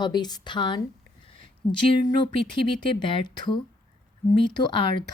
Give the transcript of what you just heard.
হবে স্থান জীর্ণ পৃথিবীতে ব্যর্থ মৃত আর।